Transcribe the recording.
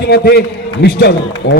মধ্যে মিস্টার।